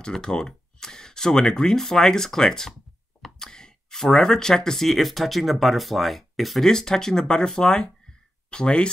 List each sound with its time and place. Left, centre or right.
0.1 s speech: centre
6.7 s speech: centre